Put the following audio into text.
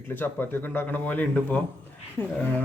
വീട്ടിൽ ചപ്പാത്തിയൊക്കെ ഉണ്ടാക്കണ പോലെ ഉണ്ട് ഇപ്പോൾ.